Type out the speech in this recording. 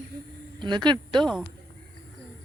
ഇന്ന് കിട്ടോ?